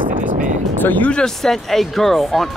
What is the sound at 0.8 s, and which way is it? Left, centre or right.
Speech, left.